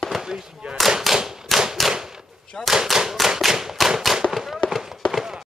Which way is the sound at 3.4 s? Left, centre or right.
Centre.